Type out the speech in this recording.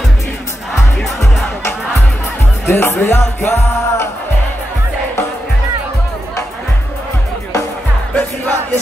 טס וירקה. בחירת.